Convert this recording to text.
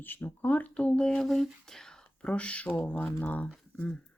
Карту, леви. Про що вона?